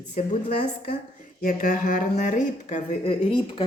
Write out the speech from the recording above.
Будь ласка, яка гарна рибка, рібка.